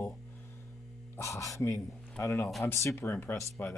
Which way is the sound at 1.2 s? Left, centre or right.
Left.